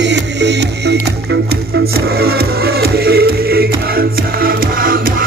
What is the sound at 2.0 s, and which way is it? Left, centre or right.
Music, right.